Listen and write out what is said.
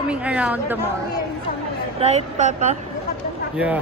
Roaming around the mall. Right, Papa? Yeah.